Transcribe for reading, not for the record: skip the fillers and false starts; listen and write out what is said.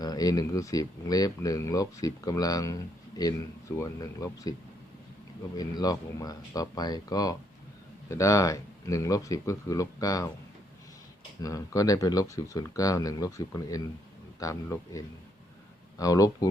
A 1คือ10วงเล็บ1ลบ10กำลัง n ส่วน1ลบ10ลบ n ลอกลงมา ต่อไปก็ จะได้1ลบ10ก็คือลบ9นะก็ได้เป็นลบ10ส่วน9 1ลบ10กำลัง n ตามลบ n เอาลบคูณ